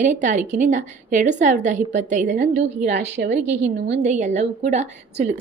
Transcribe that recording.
ತಾರೀಕಿನಿಂದ 2025ರಂದು ಈ ರಾಶಿಯವರಿಗೆ ಇನ್ನು ಮುಂದೆ ಎಲ್ಲವೂ ಕೂಡ.